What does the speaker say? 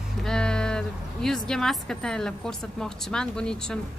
Yuzga maska tayyorlab ko'rsatmoqchiman. Buning uchun.